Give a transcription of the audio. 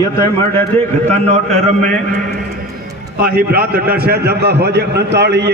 તે મળે દેખ તનોટ રમે. આહી ભ્રાત ડસે જબ હોજ અંતાળી.